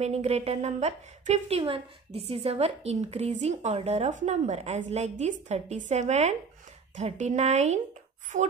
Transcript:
Remaining greater number 51. This is our increasing order of number, as like this 37, 39, 40.